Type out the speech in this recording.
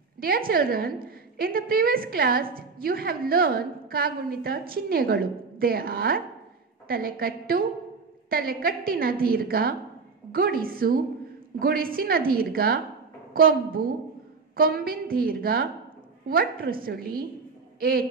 Dear children, in the previous class you have learned ಕಾಗುಣಿತ ಚಿಹ್ನೆಗಳು. They are ತಲೆಕಟ್ಟು, ತಲೆಕಟ್ಟಿನ ದೀರ್ಘ, ಗುಡಿಸು, ಗುಡಿಸಿನ ದೀರ್ಘ, ಕೊಂಬು, ಕೊಂಬಿನ ದೀರ್ಘ, ಒಟ್ರುಸುಳಿ, ಏಟು.